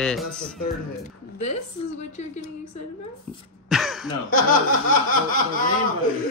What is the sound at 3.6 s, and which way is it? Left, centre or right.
Throat clearing, centre.